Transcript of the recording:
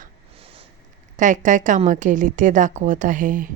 काय काय कामं केली ते दाखवत आहे.